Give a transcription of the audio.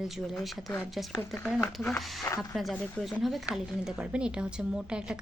জুয়েলারির সাথেও অ্যাডজাস্ট করতে পারেন, অথবা আপনার যাদের প্রয়োজন হবে খালিটা নিতে পারবেন। এটা হচ্ছে মোটা একটা।